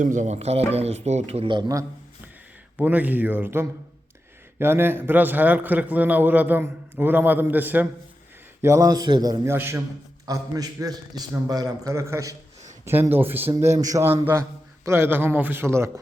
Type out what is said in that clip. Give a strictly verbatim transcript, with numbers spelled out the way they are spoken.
Zaman Karadeniz Doğu turlarına bunu giyiyordum. Yani biraz hayal kırıklığına uğradım, uğramadım desem yalan söylerim. Yaşım altmış bir, ismim Bayram Karakaş. Kendi ofisimdeyim şu anda. Burayı da home office olarak